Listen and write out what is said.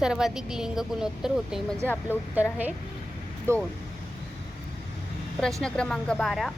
सर्वाधिक लिंग गुणोत्तर होते. म्हणजे आपलं उत्तर आहे 2. प्रश्न क्रमांक 12.